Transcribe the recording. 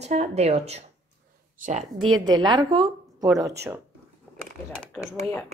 De 8, o sea, 10 de largo por 8. Esperad que os voy a